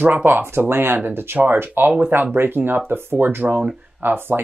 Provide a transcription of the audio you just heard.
Drop off, to land, and to charge, all without breaking up the 4-drone flight.